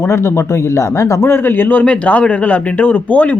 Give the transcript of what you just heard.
உணர்ந்து மட்டும் இல்லாம தமிழர்கள் எல்லோருமே திராவிடர்கள் அப்படின்ற ஒரு போலி